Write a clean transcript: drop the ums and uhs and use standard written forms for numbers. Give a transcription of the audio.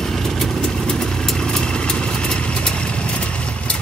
(no speech)